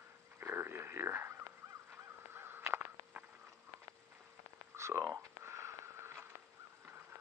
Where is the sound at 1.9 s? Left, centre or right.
Right.